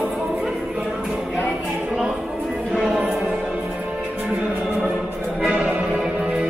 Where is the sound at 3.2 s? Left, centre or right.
Right.